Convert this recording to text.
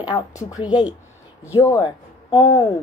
Out to create your own.